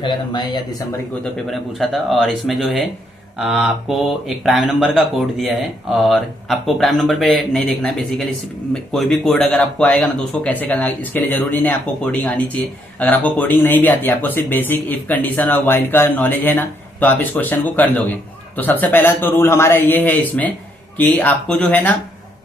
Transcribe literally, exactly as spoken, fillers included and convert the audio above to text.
गया था मई या दिसंबर की कोई तो पेपर में पूछा था। और इसमें जो है आपको एक प्राइम नंबर का कोड दिया है और आपको प्राइम नंबर पे नहीं देखना है। बेसिकली कोई भी कोड अगर आपको आएगा ना तो उसको कैसे करना है, इसके लिए जरूरी नहीं आपको कोडिंग आनी चाहिए। अगर आपको कोडिंग नहीं भी आती, आपको सिर्फ basic if condition और वाइल का नॉलेज है ना, तो आप इस क्वेश्चन को कर लोगे। तो सबसे पहला तो रूल हमारा ये है इसमें कि आपको जो है ना।